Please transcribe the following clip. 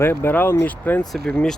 Вибирав між принципі, між.